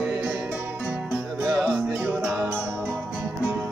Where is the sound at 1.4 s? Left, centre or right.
Centre.